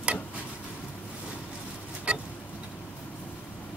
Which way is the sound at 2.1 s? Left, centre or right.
Right.